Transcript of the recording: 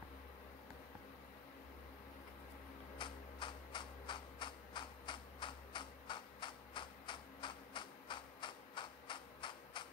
(no speech)